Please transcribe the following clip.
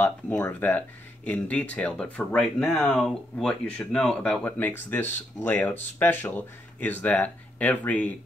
Lot more of that in detail, but for right now, what you should know about what makes this layout special is that every